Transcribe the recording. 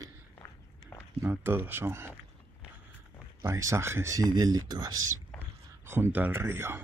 No todos son paisajes idílicos junto al río.